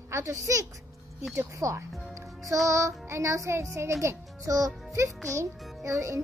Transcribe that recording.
Out of 6, you took 4. So, and now say it again. So 15, in